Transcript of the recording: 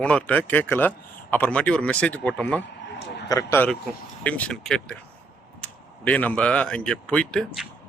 ஓனர்கிட்ட கேட்கல. அப்புறமாட்டி ஒரு மெசேஜ் போட்டோம்னா கரெக்டாக இருக்கும். பர்மிஷன் கேட்டு அப்படியே நம்ம அங்கே போயிட்டு.